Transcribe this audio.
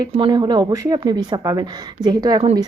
মনে হলে অবশ্যই আপনি ভিসা পাবেন। যেহেতু এখন ভিসা।